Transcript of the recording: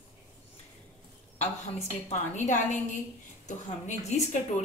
अब हम इसमें पानी डालेंगे। तो हमने जिस कटोरी